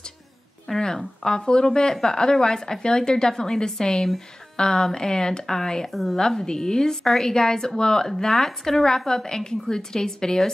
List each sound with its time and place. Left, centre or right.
0.7 s speech: left
5.9 s a woman's voice: centre
6.1 s speech: left
8.2 s speech: centre